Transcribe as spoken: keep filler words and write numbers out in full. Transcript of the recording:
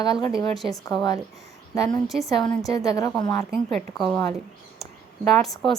భాగాలుగా డివైడ్ చేసుకోవాలి. దాని నుంచి సెవెన్ ఇంచెస్ దగ్గర ఒక మార్కింగ్ పెట్టుకోవాలి. డాట్స్ కోసం.